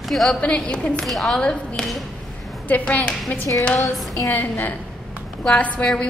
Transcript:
If you open it, you can see all of the different materials and glassware we